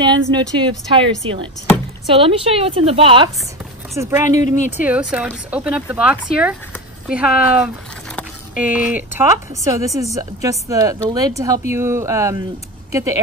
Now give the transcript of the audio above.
NoTubes tire sealant. So let me show you what's in the box. This is brand new to me too, so I'll just open up the box here. We have a top, so this is just the lid to help you get the